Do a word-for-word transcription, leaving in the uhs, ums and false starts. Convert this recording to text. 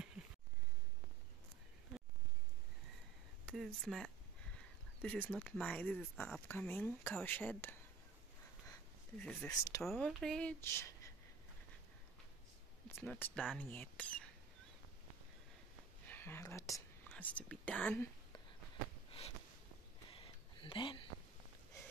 This is my, this is not my, this is our upcoming cow shed. This is the storage. It's not done yet. A lot has to be done. And then.